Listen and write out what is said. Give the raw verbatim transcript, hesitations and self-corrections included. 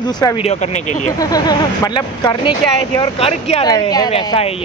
दूसरा वीडियो करने के लिए। मतलब करने क्या आए थे और कर क्या रहे हैं, वैसा है ये।